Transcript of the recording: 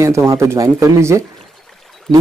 हैं तो वहाँ पे ज्वाइन कर लीजिए।